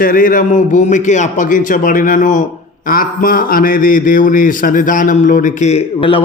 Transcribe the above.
శరీరము భూమికి అప్పగించబడినను ఆత్మ అనేది దేవుని సన్నిధానంలోనికి.